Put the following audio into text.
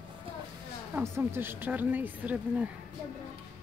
Tam są też czarne i srebrne.